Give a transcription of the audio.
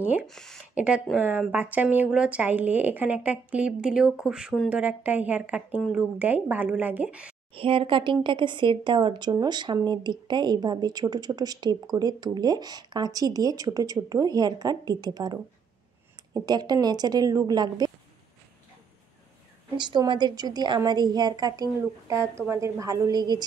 এটা বাচ্চা মেয়েগুলো চাইলে এখানে একটা ক্লিপ দিলেও খুব সুন্দর একটা hair cutting look দেয়, ভালো লাগে। হেয়ার কাটিংটাকে সেট দেওয়ার জন্য সামনের দিকটা এইভাবে ছোট ছোট স্টেপ করে তুলে কাঁচি দিয়ে ছোট ছোট হেয়ার কাট দিতে পারো, এতে একটা ন্যাচারাল লুক লাগবে। তোমাদের যদি আমার এই হেয়ার কাটিং লুকটা তোমাদের ভালো লেগেছে।